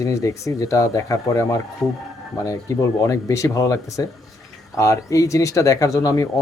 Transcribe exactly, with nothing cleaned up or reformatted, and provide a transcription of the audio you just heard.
জিনিস দেখছি যেটা দেখার পরে আমার খুব মানে কি বলবো অনেক বেশি ভালো লাগতেছে। আর এই জিনিসটা দেখার জন্য আমি।